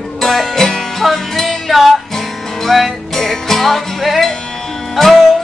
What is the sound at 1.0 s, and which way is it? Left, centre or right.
Music, centre.